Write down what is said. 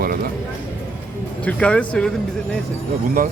Arada. Türk kahvesi söyledim bize, neyse. Ya bundan.